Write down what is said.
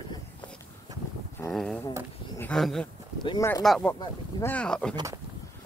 They might not want that to get out.